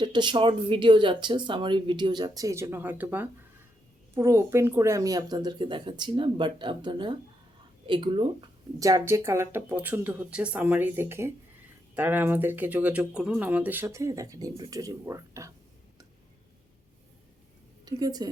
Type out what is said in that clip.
একটা short video যাচ্ছে, summary video যাচ্ছে, এই জন্য হয়তো বা পুরো ওপেন করে আমি আপনাদেরকে দেখাচ্ছি না, বাট আপনারা এগুলো যার যে কালারটা পছন্দ হচ্ছে সামারি দেখে তারা আমাদেরকে যোগাযোগ করুন আমাদের সাথে। দেখেন এমব্রয়ডারি ওয়ার্কটা, ঠিক আছে।